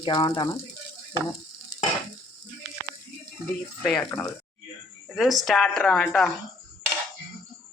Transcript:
ാണ്ടാണ് ഇതിന് deep fry ആക്കണത്. ഇത് സ്റ്റാർട്ടറാണ് കേട്ടോ.